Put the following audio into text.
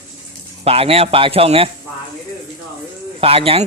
ฝากเนี่ยฝากช่องเนี่ย ฝากนี่เด้อพี่น้องเอ้ย ฝากหยัง